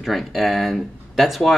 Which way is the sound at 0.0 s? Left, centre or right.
Centre.